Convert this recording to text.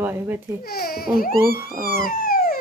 आए हुए थे उनको।